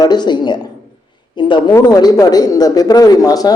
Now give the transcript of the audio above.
செய்யுங்க. இந்த 3 வழிபாடு இந்த பிப்ரவரி மாதம்.